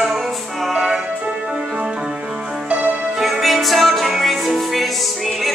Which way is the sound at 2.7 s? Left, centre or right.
Right.